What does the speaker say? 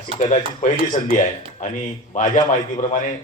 अशी कदाचित पहिली संधी आहे आणि माझ्या माहितीप्रमाणे.